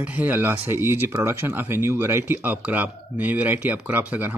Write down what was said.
है या लॉस है। E.g. production of a new variety of crop, नई variety of crops अगर।